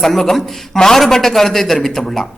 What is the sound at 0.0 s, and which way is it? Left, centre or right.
A man's voice, centre.